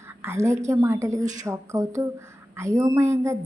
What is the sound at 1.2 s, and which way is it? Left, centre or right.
Speech, right.